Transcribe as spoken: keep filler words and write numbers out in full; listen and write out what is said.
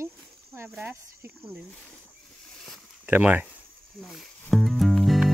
Um abraço, fique com Deus. Até mais. Até mais.